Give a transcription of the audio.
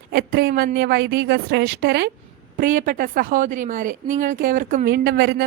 എത്രയും വന്യ വൈദിക ശ്രേഷ്ഠരെ, പ്രിയപ്പെട്ട സഹോദരിമാരെ, നിങ്ങൾക്കേവർക്കും വീണ്ടും വരുന്ന